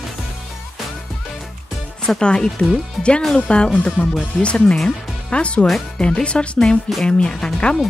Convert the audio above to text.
Setelah itu, jangan lupa untuk membuat username, password, dan resource name VM yang akan kamu